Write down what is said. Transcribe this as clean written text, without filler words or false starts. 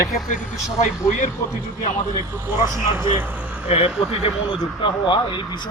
এক্ষেত্রে যদি সবাই বইয়ের প্রতি যদি আমাদের একটু পড়াশোনার যে প্রতি যে মনোযোগটা হওয়া, এই বিষয়।